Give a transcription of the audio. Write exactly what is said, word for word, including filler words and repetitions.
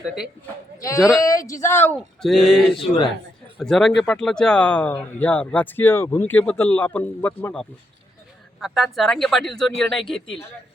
ते. जरा- जय जिजाऊ. जय शिवराय. जरांगे पाटलाच्या या राजकीय भूमिकेबद्दल आपण मत मांडा आपलं. आता जरांगे पाटील जो निर्णय घेतील.